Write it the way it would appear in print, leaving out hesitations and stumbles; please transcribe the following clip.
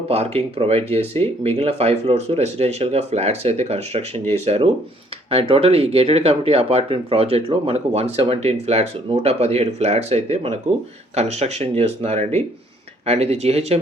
Parking provide చేసి మిగిలిన 5 floors రెసిడెన్షియల్గా flats అయితే కన్స్ట్రక్షన్ చేశారు. అండ్ టోటల్ ఈ gated community apartment ప్రాజెక్ట్లో మనకు 117 ఫ్లాట్స్, 117 ఫ్లాట్స్ అయితే మనకు కన్స్ట్రక్షన్ చేస్తున్నారండి. అండ్ ఇది జిహెచ్ఎం.